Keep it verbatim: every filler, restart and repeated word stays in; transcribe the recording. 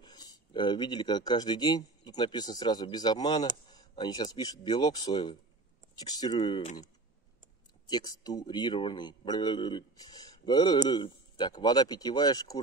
Видели, как каждый день. Тут написано сразу без обмана. Они сейчас пишут белок соевый, текстурированный. Текстурированный. Так, вода питьевая, шкура.